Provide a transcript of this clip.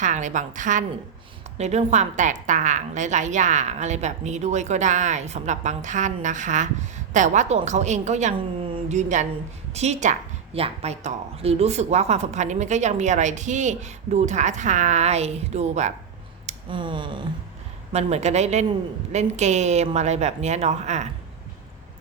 ทางในบางท่าน ในเรื่องความแตกต่างหลาย ๆ อย่างอะไรแบบนี้ด้วยก็ได้สำหรับบางท่านนะคะแต่ว่าตัวของเขาเองก็ยังยืนยันที่จะอยากไปต่อ หรือรู้สึกว่าความสัมพันธ์นี้มันก็ยังมีอะไรที่ดูท้าทายดูแบบ มันเหมือนกับได้เล่นเล่นเกมอะไรแบบนี้เนาะอ่ะ